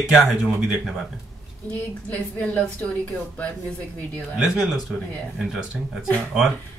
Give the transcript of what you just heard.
क्या है जो हम अभी देखने वाले हैं? ये एक lesbian love story के ऊपर म्यूजिक वीडियो है। Lesbian love story, interesting. अच्छा, और?